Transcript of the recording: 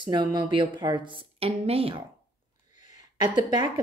Snowmobile parts, and mail. At the back